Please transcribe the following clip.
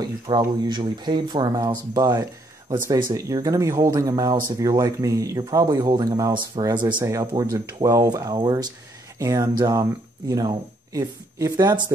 You've probably usually paid for a mouse, but let's face it, you're going to be holding a mouse, if you're like me, you're probably holding a mouse for, as I say, upwards of 12 hours. And, you know, if that's the